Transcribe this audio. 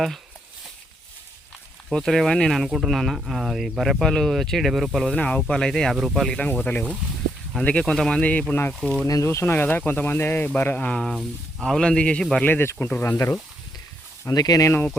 పోతలేవని నేను అనుకుంటున్నాను. అది బర్రెపాలు వచ్చి 70 రూపాయలు పోతున్నాయి, ఆవు పాలు అయితే 50 రూపాయలు ఇట్లా పోతలేవు. అందుకే కొంతమంది ఇప్పుడు నాకు నేను చూస్తున్నా కదా, కొంతమంది ఆవులను తీసేసి బర్రెలే తెచ్చుకుంటున్నారు అందరూ. అందుకే నేను.